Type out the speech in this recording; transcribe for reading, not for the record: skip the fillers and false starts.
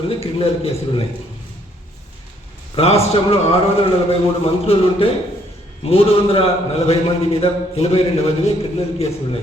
Criminal కేసులు ఉన్నాయి. రాష్ట్రంలో 643 మంత్రులు ఉంటే 340 మంది మీద 82 మంది మీద క్రిమినల్ కేసులు ఉన్నాయి.